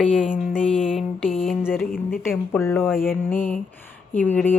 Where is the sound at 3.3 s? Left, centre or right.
Left.